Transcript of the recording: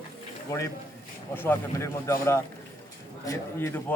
গরিব অসহায় ফ্যামিলির মধ্যে আমরা ঈদ উপহার।